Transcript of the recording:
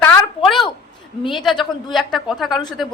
তারপরেও মেয়েটা যখন দুই একটা কথা কারোর সাথে।